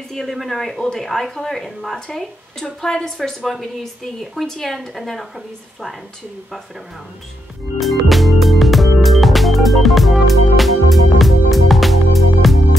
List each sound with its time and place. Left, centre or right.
0.1 s a woman's voice: centre
7.8 s music: centre